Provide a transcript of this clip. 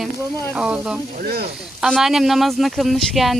Oğlum. Anneannem namazını kılmış gelmiş.